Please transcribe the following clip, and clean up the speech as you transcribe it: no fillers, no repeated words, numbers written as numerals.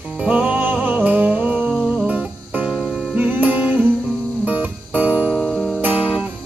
Oh.